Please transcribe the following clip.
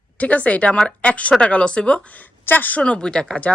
ঠিক আছে, এটা আমার 100 টাকা লস হইব, 490 টাকা।